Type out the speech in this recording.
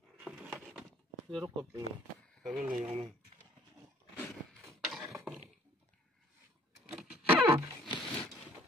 Ini rokok ini. Kabelna yang mai.